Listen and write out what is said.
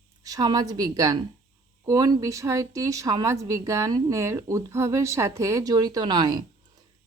সমাজবিজ্ঞান। কোন বিষয়টি সমাজবিজ্ঞানের উদ্ভবের সাথে জড়িত নয়?